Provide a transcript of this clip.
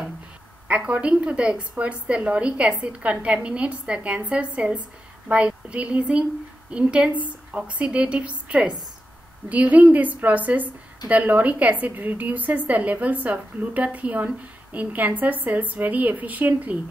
According to the experts, the lauric acid contaminates the cancer cells by releasing intense oxidative stress. During this process, the lauric acid reduces the levels of glutathione in cancer cells very efficiently.